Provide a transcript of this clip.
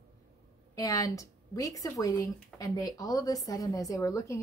And weeks of waiting, and they all of a sudden, as they were looking